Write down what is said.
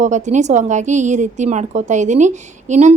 ಹೋಗತ್ತೀನಿ. So ಹಂಗಾಗಿ ಈ ರೀತಿ ಮಾಡ್ಕೋತಾ ಇದ್ದೀನಿ. ಇನ್ನೊಂದು.